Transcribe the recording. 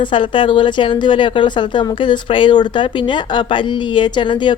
സ്ഥലത്ത്, അതുപോലെ ചെലന്തി വലയൊക്കെ ഉള്ള സ്ഥലത്ത് നമുക്ക് ഇത് സ്പ്രേ ചെയ്ത് കൊടുത്താൽ പിന്നെ പല്ലിയെ ചെലന്തിയോ.